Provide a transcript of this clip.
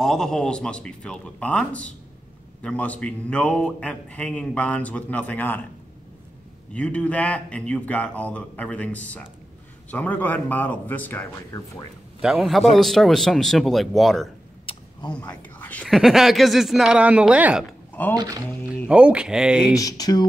All the holes must be filled with bonds. There must be no hanging bonds with nothing on it. You do that and you've got everything set. So I'm gonna go ahead and model this guy right here for you. That one? How about let's start with something simple like water. Oh my gosh. Because it's not on the lab. Okay. Okay. H2O.